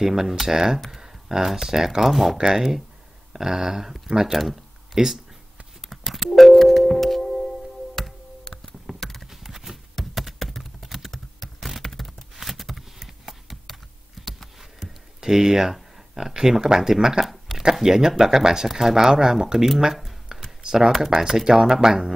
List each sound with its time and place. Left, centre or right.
0.0 s speech: centre
2.0 s speech: centre
2.3 s speech: centre
6.3 s music: centre
9.0 s clip-clop: centre
9.3 s horse: centre
9.9 s computer keyboard: centre
11.8 s a sound: centre
13.2 s a sound: centre
13.7 s computer keyboard: centre
15.2 s speech: centre
19.0 s speech: right
20.6 s speech: centre
20.9 s speech: centre